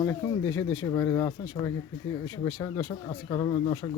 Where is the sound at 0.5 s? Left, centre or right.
Left.